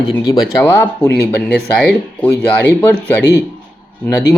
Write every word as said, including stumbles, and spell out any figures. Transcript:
જિંદગી બચાવવા પુલની બંને સાઈડ કોઈ જાળી પર ચડી નદીમાં.